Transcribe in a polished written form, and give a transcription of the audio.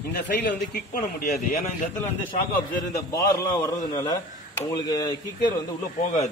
இந்த சைடுல வந்து கிக் பண்ண முடியாது. ஏன்னா இந்த இடத்துல வந்து ஷாக் அப்சர் இந்த பார்லாம் வர்றதுனால உங்களுக்கு கிக்கர் வந்து உள்ள போகாது.